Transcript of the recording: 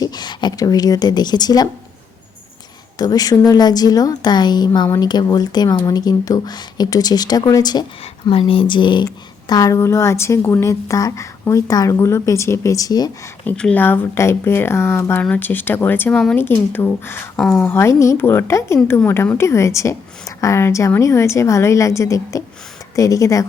একটা ভিডিওতে দেখেছিলাম, তো বেশ সুন্দর লাগছিল। তাই মামনিকে বলতে মামনি কিন্তু একটু চেষ্টা করেছে, মানে যে তারগুলো আছে গুণের তার, ওই তারগুলো পেঁচিয়ে পেঁচিয়ে একটু লাভ টাইপের বানানোর চেষ্টা করেছে মামনি, কিন্তু হয়নি পুরোটা, কিন্তু মোটামুটি হয়েছে। আর যেমনই হয়েছে ভালোই লাগছে দেখতে। তো এদিকে দেখো।